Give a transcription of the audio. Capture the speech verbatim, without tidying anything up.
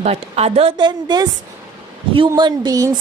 But other than this, human beings.